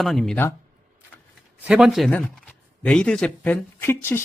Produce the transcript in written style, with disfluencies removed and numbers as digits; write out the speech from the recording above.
원입니다. 세 번째는 레이드 재팬 퀵